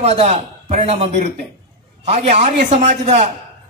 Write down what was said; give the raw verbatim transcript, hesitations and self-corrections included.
ಪರಿಣಾಮ ಬೀರುತ್ತೆ. ಹಾಗೆ ಆರ್ಯ ಸಮಾಜದ.